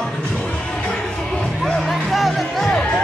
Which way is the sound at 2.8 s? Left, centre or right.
Centre.